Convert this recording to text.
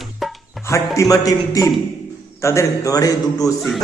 হাট্টিমা team team, তাদের গাঁড়ে দুটো সিং।